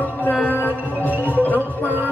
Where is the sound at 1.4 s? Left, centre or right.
Left.